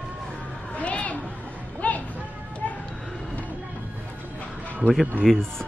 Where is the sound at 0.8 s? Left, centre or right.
Left.